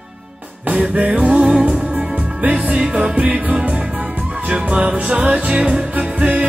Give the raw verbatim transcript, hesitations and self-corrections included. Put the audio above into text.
Edhe unë mezi kam pritur që manushaqe të kthej.